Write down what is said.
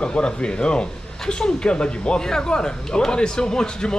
Agora verão, o pessoal não quer andar de moto. E agora? Apareceu um monte de moto.